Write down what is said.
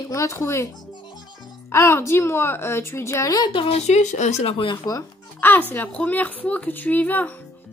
On a trouvé. Alors, dis-moi, tu es déjà allé à Parnassus? C'est la première fois. Ah, c'est la première fois que tu y vas.